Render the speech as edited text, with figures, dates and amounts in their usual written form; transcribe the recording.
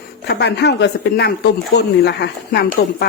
ถ้าบ้านเฮาก็จะเป็นน้ำต้มป่นนี่แหละค่ะน้ำต้มปลา